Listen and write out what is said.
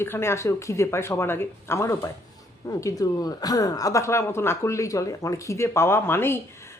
যেখানে আসে ও খিদে পায় সবার আগে, আমারও পায়। কিন্তু আদা খেলার মতো না করলেই চলে, মানে খিদে পাওয়া মানেই।